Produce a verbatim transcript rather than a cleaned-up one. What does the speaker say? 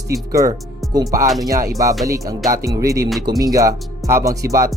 Steve Kerr kung paano niya ibabalik ang dating rhythm ni Kuminga habang si Butler.